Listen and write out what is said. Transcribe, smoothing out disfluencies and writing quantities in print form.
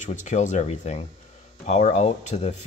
which kills everything. Power out to the